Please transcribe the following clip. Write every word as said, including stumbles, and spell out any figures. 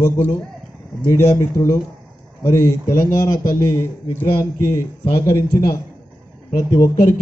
యువకులు, మీడియా మిత్రులు, మరి తెలంగాణ తల్లి విగ్రహానికి సహకరించిన ప్రతి ఒక్కరికి.